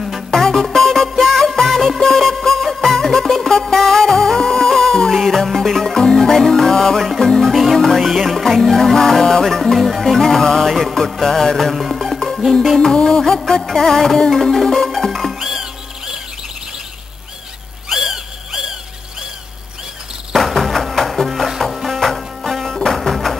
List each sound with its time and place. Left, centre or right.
0.3 s music: centre
8.1 s music: centre
10.7 s music: centre
11.1 s music: centre
13.6 s music: centre
15.4 s music: centre
17.8 s a sound: centre
20.3 s music: centre